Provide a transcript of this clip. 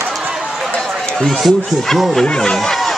He's forced to throw it away.